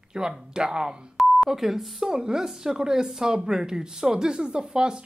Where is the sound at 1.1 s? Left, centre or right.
Centre.